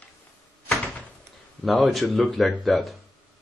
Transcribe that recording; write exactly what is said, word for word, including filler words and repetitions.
Now it should look like that.